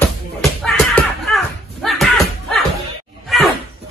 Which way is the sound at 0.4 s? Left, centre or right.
Centre.